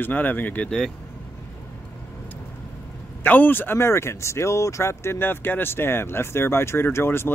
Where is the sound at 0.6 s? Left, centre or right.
Centre.